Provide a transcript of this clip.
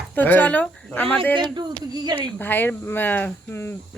তো চলো আমাদের ভাইয়ের।